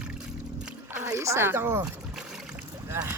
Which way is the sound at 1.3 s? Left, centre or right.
Right.